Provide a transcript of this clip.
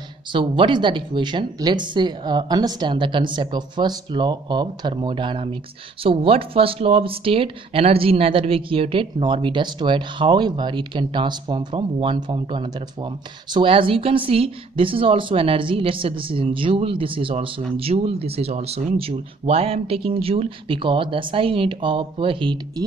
So what is that equation? Let's say understand the concept of first law of thermodynamics. So what first law of state? Energy neither be created nor be destroyed. However, it can transform from one form to another form. So as you can see, this is also energy. Let's say this is in joule, this is also in joule, this is also in joule. Why I am taking joule? Because the SI unit of heat